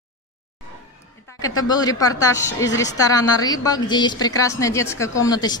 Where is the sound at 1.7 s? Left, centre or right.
Centre.